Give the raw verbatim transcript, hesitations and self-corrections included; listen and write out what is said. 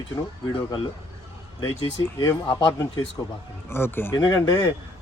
Video call దయచేసి ఏం అపార్థం చేసుకోబాకండి. ఓకే. ఎందుకంటే.